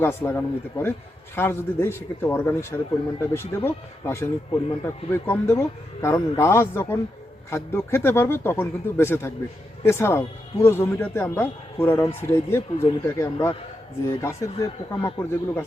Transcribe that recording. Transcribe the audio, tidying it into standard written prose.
গাছ লাগানো যেতে পারে। সার যদি দেই সেক্ষেত্রে অর্গানিক সারের পরিমাণটা বেশি দেবো, রাসায়নিক পরিমাণটা খুবই কম দেবো, কারণ গাছ যখন খাদ্য খেতে পারবে তখন কিন্তু বেঁচে থাকবে। এছাড়াও পুরো জমিটাতে আমরা ফুরাডন ছিটাই দিয়ে পুরো জমিটাকে আমরা যে গাছের যে পোকামাকড় যেগুলো গাছের